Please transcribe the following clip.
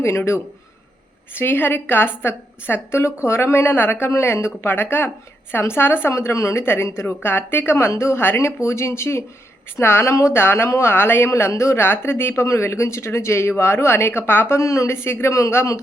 వినుడు. శ్రీహరి కాస్త శక్తులు ఘోరమైన నరకముల ఎందుకు పడక సంసార సముద్రం నుండి తరింతురు. కార్తీక మందు హరిని పూజించి స్నానము దానము ఆలయములందు రాత్రి దీపములు వెలిగించుటను చేయువారు అనేక పాపముల నుండి శీఘ్రముగా ముక్తి.